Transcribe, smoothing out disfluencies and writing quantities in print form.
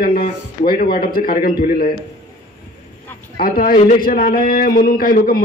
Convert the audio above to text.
त्यांना वाईट वाटपचा कार्यक्रम ठेवलेला आहे. आता इलेक्शन आलंय म्हणून काही लोक.